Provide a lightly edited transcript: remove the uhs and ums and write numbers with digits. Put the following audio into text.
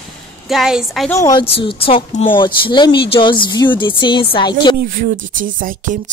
Guys, I don't want to talk much. Let me just view the things I came. Let me view the things I came.